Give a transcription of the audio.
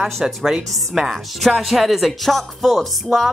that's ready to smash. Trash Head is a chock full of slob.